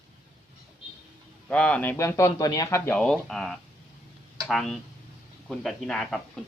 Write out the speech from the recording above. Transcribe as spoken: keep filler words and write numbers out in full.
ก็ในเบื้องต้นตัวนี้ครับ เดี๋ยวอ่า ทาง คุณกัทินากับคุณ